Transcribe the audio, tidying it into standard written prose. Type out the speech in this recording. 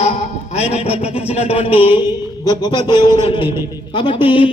ఆయన బ్రతికించినటువంటి గొప్ప దేవుడు అండి. కాబట్టి.